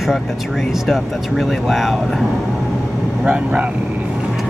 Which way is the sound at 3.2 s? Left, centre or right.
Right.